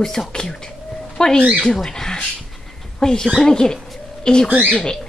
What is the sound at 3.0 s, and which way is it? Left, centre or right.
Speech, centre.